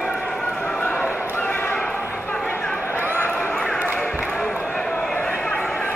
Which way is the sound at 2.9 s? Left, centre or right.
Right.